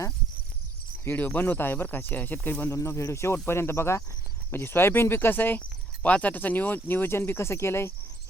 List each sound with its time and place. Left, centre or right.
1.0 s speech: left
2.7 s speech: left